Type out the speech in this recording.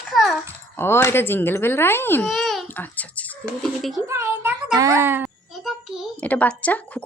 ও, এটা jingle bell rhyme. আচ্ছা আচ্ছা, দেখি দেখি দেখি। হ্যাঁ, এটা কি? এটা বাচ্চা।